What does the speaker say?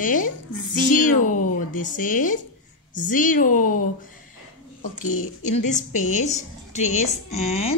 0. This is 0. Okay, in this page, trace and